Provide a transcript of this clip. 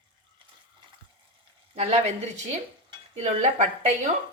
நல்லா வெந்துருச்சு. இதில் உள்ள பட்டையும்